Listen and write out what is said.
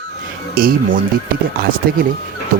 এই মন্দিরটিতে আসতে গেলে।